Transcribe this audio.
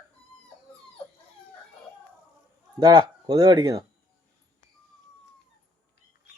എന്താടാ കൊതുക് കടിക്കുന്നോ?